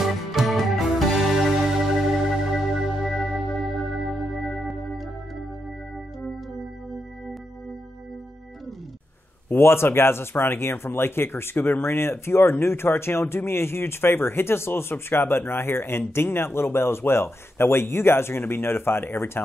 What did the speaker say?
What's up, guys? It's Brian again from Lake Hickory Scuba Marina. If you are new to our channel, do me a huge favor. Hit this little subscribe button right here and ding that little bell as well. That way you guys are going to be notified every time